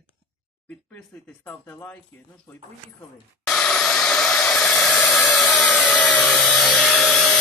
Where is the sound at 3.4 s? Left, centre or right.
Centre.